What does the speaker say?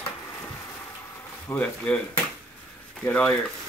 Oh, that's good. Get all your